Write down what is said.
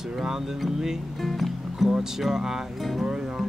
Surrounding me, I caught your eye, you were long.